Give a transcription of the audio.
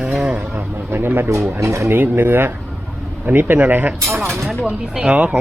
มาวันนี้มาดูอันนี้เนื้อ อันนี้เป็นอะไรฮะ เกาเหลาเนื้อรวมพิเศษ อ๋อของ